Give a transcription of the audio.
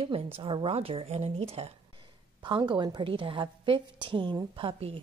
Humans are Roger and Anita. Pongo and Perdita have 15 puppies.